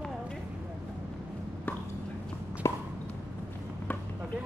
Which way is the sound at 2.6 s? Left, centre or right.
Left.